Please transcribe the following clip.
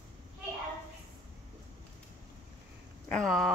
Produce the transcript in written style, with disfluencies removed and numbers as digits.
Hey, Oaks. Oh.